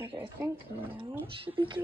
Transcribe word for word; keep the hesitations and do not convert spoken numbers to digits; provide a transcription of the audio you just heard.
Okay, I think now it should be good.